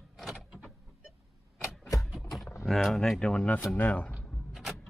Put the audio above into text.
No, it ain't doing nothing now.